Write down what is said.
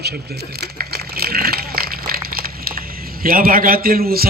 शब्द. या भागातील ऊसा.